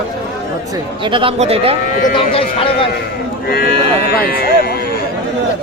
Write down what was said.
হচ্ছে। এটা দাম কত এটা? এটা দাম চাই 22.5। 22.5।